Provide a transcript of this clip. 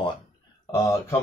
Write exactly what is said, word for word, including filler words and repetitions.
Uh, come.